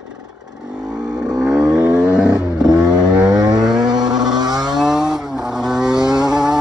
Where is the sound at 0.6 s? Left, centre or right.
Centre.